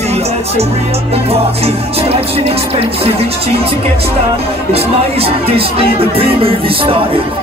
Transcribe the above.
There to re-up the party. Stripes inexpensive, it's cheap to get started. It's 90s at Disney, the B-movie started.